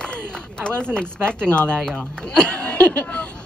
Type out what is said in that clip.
I wasn't expecting all that, y'all.